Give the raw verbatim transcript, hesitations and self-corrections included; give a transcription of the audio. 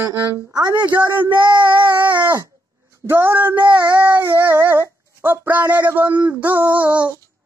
আমি জন্মে জন্মে ও প্রাণের বন্ধু।